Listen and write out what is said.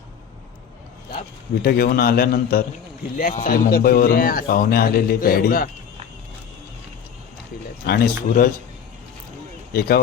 विटं घेऊन आल्यानंतर आपले मुंबईवरून पाहुणे आलेले पॅडी आणि सूरज एका.